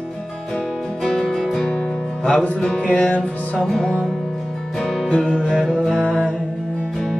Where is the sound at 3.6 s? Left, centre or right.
Centre.